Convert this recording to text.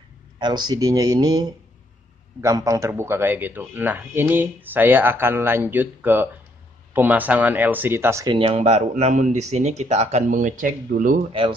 LCD-nya ini gampang terbuka kayak gitu. Nah, ini saya akan lanjut ke pemasangan LCD touchscreen yang baru. Namun di sini kita akan mengecek dulu.